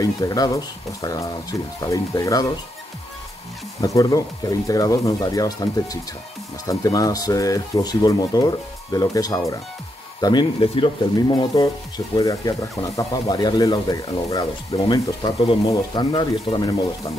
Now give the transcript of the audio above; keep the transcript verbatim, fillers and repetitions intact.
veinte grados, hasta, sí, hasta veinte grados, ¿de acuerdo? Que veinte grados nos daría bastante chicha, bastante más eh, explosivo el motor de lo que es ahora. También deciros que el mismo motor se puede aquí atrás con la tapa variarle los, de, los grados. De momento está todo en modo estándar y esto también en modo estándar.